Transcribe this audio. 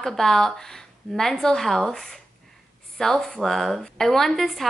About mental health, self-love. I want this